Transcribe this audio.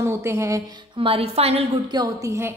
होते हैं, हमारी फाइनल गुड क्या होती है।